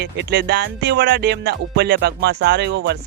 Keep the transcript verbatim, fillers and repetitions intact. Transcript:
એટલે દાંતીવાડા ડેમના ઉપરલા ભાગમાં સારો એવો વરસાદ.